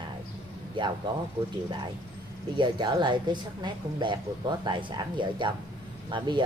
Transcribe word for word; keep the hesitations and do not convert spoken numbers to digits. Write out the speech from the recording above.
Giàu có của triều đại. Bây giờ trở lại cái sắc nét cũng đẹp, vừa có tài sản vợ chồng, mà bây giờ.